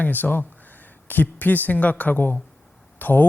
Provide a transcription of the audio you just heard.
향해서 깊이 생각하고 더욱